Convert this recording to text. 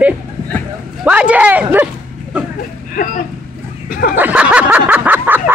Watch it!